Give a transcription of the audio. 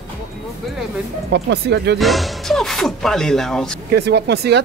W ap pran sirèt jodi a? Sa w fout pale la? Kesi, w ap pran sirèt?